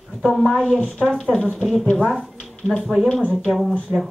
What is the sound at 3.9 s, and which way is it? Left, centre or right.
Speech, right.